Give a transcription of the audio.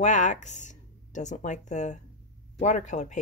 Wax doesn't like the watercolor paper.